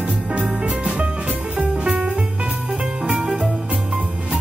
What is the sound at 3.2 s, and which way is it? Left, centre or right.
Music, right.